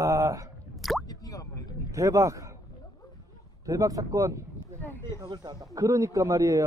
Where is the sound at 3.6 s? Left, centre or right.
Right.